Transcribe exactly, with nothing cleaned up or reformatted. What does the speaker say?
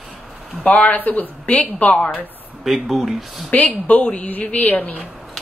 Bars. It was big bars. Big booties. Big booties, you feel me?